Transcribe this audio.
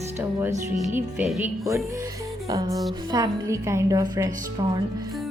Was really very good, family kind of restaurant.